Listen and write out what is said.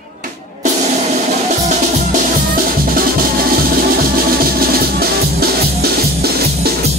(no speech)